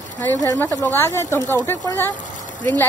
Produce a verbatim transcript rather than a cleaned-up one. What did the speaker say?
हमारे घर में सब लोग आ गए तो हमका उठे पड़ गया। रिंग।